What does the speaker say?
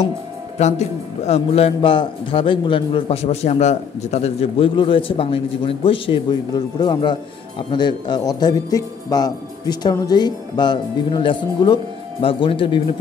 প্রান্তিক মূল্যায়ন বা ধারাবাহিক মূল্যায়নগুলোর পাশাপাশি আমরা যে তাদের যে বইগুলো রয়েছে বাংলা ইংরেজি গণিত বই, সেই বইগুলোর উপরেও আমরা আপনাদের অধ্যায়ভিত্তিক বা পৃষ্ঠা অনুযায়ী বা বিভিন্ন লেসনগুলো বা গণিতের বিভিন্ন।